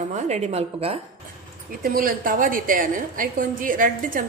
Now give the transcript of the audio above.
ನಮ್ಮ ರೆಡಿ ಮಲ್ಪುಗ. ಇತ್ತೆ ಮೂಲೊಂದು ತವ ದೀತೆಯಾನು ಐಕೊಂಜಿ 2 ಚಮಚ.